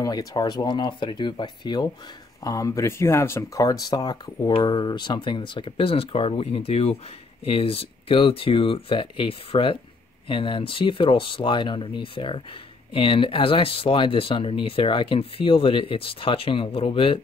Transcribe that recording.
My guitars well enough that I do it by feel. But if you have some cardstock or something that's like a business card, what you can do is go to that 8th fret and then see if it'll slide underneath there. And as I slide this underneath there, I can feel that it's touching a little bit.